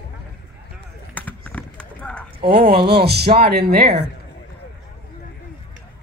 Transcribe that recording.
Oh, a little shot in there.